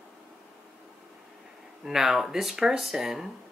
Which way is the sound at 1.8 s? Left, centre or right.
Centre.